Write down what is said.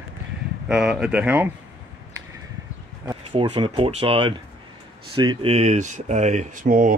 At the helm. Forward from the port side seat is a small